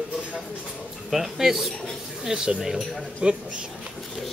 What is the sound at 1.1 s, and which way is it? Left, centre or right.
A man's voice, centre.